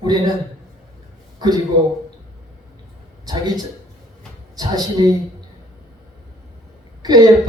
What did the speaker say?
우리는 그리고 자기 자신이 꾀에.